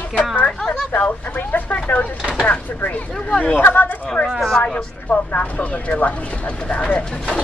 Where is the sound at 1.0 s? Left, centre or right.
Left.